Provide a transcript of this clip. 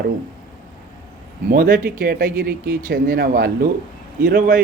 మొదటి కేటగిరీకి చెందిన వాళ్ళు 20.